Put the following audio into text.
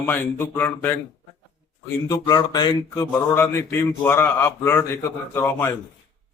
એમાં Hindu blood bank બરોડાની team દ્વારા આ બ્લડ એકત્રિત કરવામાં આવ્યું.